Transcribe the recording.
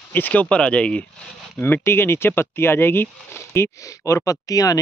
इसके ऊपर आ जाएगी, मिट्टी के नीचे पत्ती आ जाएगी और पत्ती आने।